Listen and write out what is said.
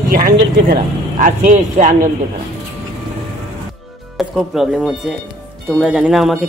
হ্যান্ডেলটি খারাপ, আর সে হ্যান্ডেলটি খারাপ, খুব প্রবলেম হচ্ছে। তোমরা জানি না আমাকে।